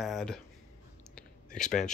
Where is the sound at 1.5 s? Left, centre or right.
Centre.